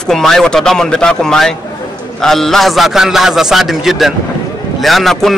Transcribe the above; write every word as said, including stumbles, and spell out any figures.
معي وتضامن بتاعكم معي. اللحظة كان لحظة صادم جدا، لأن كنا.